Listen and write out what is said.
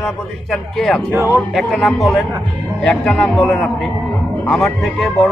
প্রতিষ্ঠান কে আছে? একটা নাম বলেন, একটা নাম বলেন আপনি। আমার থেকে বড়।